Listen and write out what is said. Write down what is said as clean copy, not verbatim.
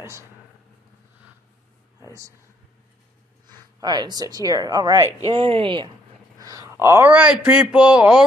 Alright, and sit here. Alright, yay. Alright, people.